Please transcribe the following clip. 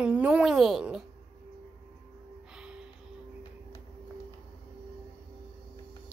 Annoying.